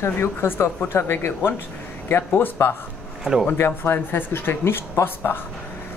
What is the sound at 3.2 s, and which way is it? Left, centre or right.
Speech, centre.